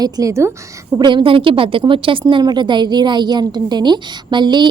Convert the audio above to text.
లేదు. ఇప్పుడు ఏమో దానికి బద్ధకం వచ్చేస్తుంది అనమాట, ధైర్య రాయి అంటుంటేని. మళ్ళీ.